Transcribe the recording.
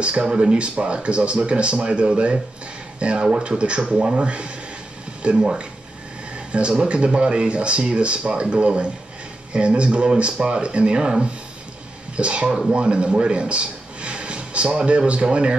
Discovered a new spot because I was looking at somebody the other day and I worked with the triple warmer, didn't work. And as I look at the body, I see this spot glowing, and this glowing spot in the arm is heart 1 in the meridians. So all I did was go in there.